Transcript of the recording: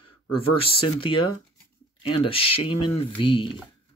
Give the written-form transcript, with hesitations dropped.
Reverse Cynthia, and a Shaman V.